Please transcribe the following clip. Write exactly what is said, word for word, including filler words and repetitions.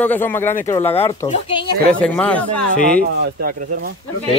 Creo que son más grandes que los lagartos. Los que crecen más. Sí. A, a, a crecer más. Sí.